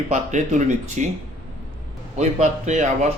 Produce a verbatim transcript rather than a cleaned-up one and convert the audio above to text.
পাত্রে তুলে নিচ্ছি। ওই পাত্রে আবার।